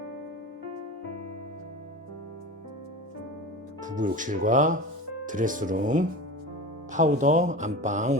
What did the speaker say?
부부 욕실과 드레스룸, 파우더, 안방.